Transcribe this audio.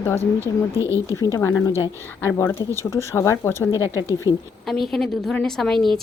10 মিনিটের মধ্যে এই টিফিনটা বানানো যায়, আর বড় থেকে ছোট সবার পছন্দের একটা টিফিন। আমি এখানে দু ধরনের সামাই নিয়েছি।